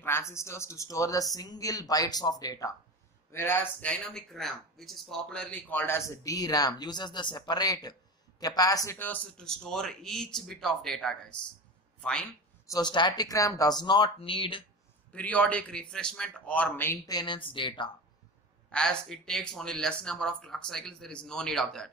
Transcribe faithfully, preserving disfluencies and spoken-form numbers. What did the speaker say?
Transistors to store the single bytes of data. Whereas dynamic RAM, which is popularly called as D RAM, uses the separate capacitors to store each bit of data, guys. Fine. So static RAM does not need periodic refreshment or maintenance data, as it takes only less number of clock cycles. There is no need of that.